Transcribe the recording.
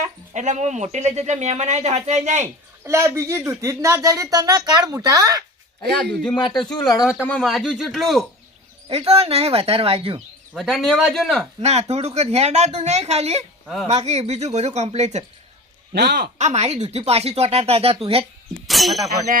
એટલે હું મોટી લઈ જઉં એટલે મહેમાન આવે તો હચાઈ જાય. એટલે આ બીજી દૂધી જ ના જડી તને કાર મુઠા. અરે, આ દૂધી માટે શું લડો? તમે વાજુ કેટલું? એ તો નહીં વધારે વાગ્યું. વધારે નહીં વાજુ ને? ના, થોડુંક જ હેડાતું નહીં ખાલી. હા. બાકી બીજું બધું કમ્પ્લીટ છે. ના. આ મારી દૂધી પાછી ચોટાડતા હતા તું હેડ ફટાફટ. અને.